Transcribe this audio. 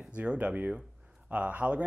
0W hologram.